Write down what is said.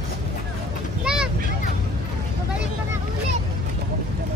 Na! Babalik ko na ulit.